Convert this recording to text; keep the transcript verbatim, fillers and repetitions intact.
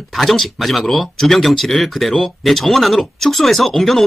다정식, 마지막으로 주변 경치를 그대로 내 정원 안으로 축소해서 옮겨놓은.